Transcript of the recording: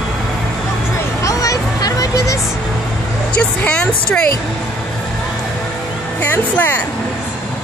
How do I do this? Just hand straight. Hand flat.